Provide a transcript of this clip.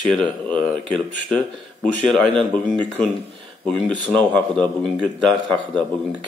She'ri kelib tushdi. Bu she'r aynan bugungi kun, bugungi sinov haqida, bugungi dard haqida, bugungi.